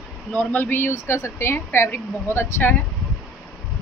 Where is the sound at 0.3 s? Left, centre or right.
Centre.